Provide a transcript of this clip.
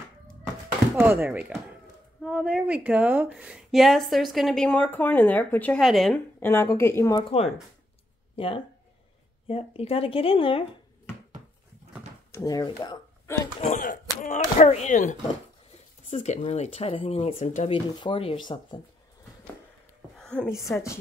Oh, there we go. Oh, there we go. Yes, there's going to be more corn in there. Put your head in, and I'll go get you more corn. Yeah? Yep, you got to get in there. There we go. I want to lock her in. This is getting really tight. I think I need some WD-40 or something. Let me set